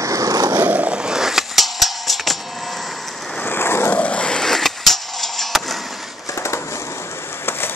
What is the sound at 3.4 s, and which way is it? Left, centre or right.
Vehicle, left.